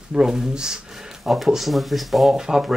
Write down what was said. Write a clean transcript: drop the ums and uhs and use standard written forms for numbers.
runs, I'll put some of this bought fabric.